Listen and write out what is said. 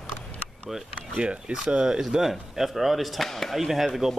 But yeah, it's done. After all this time, I even had to go